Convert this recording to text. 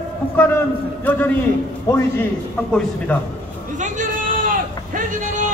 국가는 여전히 보이지 않고 있습니다. 윤석열은 퇴진하라!